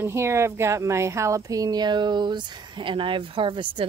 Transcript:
And here I've got my jalapenos, and I've harvested